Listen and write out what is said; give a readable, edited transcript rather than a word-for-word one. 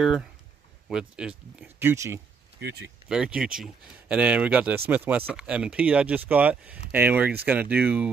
With is Gucci. Gucci. Very Gucci. And then we got the Smith Wesson M&P I just got, and we're just gonna do